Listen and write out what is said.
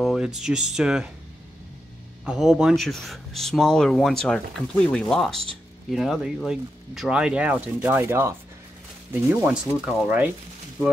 It's just a whole bunch of smaller ones are completely lost. You know, they like dried out and died off. The new ones look all right, but.